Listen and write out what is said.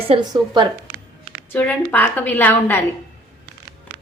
అసలు సూపర్. చూడండి, పాకం ఇలా ఉండాలి.